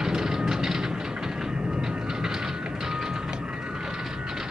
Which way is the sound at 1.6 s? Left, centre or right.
Centre.